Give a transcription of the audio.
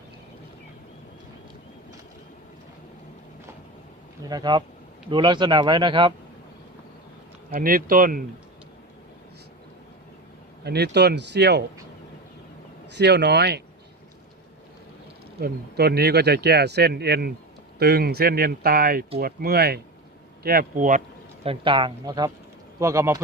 นี่นะครับ ดูลักษณะไว้นะครับ อันนี้ต้นเสี้ยว เสี้ยวน้อย ต้นนี้ก็จะแก้เส้นเอ็นตึง เส้นเอ็นตาย ปวดเมื่อย แก้ปวดต่างๆนะครับ พวกอัม